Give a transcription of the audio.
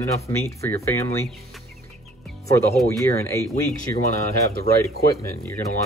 Enough meat for your family for the whole year in 8 weeks, you're going to want to have the right equipment. You're going to want